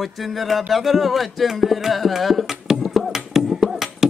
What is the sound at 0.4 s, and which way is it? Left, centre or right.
Music, centre.